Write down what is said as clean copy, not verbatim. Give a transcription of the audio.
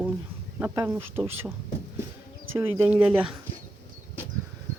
Напевно, що все. Цілий день ля-ля.